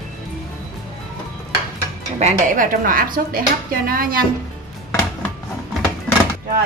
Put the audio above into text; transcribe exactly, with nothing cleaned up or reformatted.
Các bạn để vào trong nồi áp suất để hấp cho nó nhanh. Rồi.